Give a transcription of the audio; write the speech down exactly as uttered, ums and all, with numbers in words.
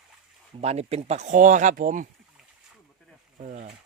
บานนี้เป็นปลาคอครับผม เออ